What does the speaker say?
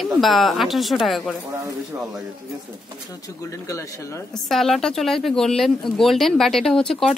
বা 1800 টাকা করে। বেশি ভালো লাগে, ঠিক আছে। এটা হচ্ছে গোল্ডেন কালার সালোয়ার। সালোয়ারটা চলে আসবে golden, golden, but এটা হচ্ছে কটন।